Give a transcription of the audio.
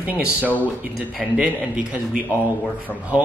Everything is so independent, and because we all work from home,